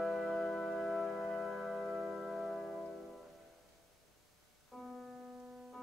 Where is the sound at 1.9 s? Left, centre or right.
Centre.